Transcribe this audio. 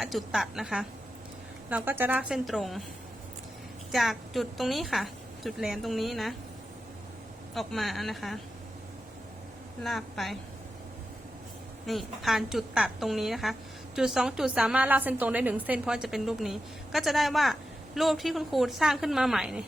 จุดตัดนะคะ เราก็จะลากเส้นตรง จากจุดตรงนี้ค่ะ จุดแหลมตรงนี้นะ ออกมานะคะ ลากไป นี่ผ่านจุดตัดตรงนี้นะคะ จุด2จุดสามารถลากเส้นตรงได้หนึ่งเส้นเพราะจะเป็นรูปนี้ ก็จะได้ว่ารูปที่คุณครูสร้างขึ้นมาใหม่เนี่ย